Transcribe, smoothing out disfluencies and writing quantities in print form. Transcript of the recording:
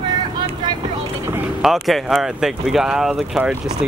We're on drive-through only today. Okay, all right, thank you. We got out of the car just to